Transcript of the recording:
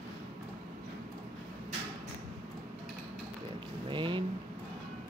That's the main.